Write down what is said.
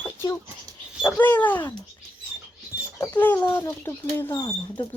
Хотів. Добрий ланок. Добрий ланок, добрий ланок, добрий.